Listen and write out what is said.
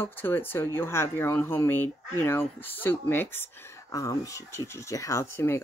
To it, so you'll have your own homemade, you know, soup mix. She teaches you how to make.